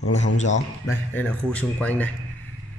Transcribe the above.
Hoặc là hóng gió. Đây, đây là khu xung quanh này.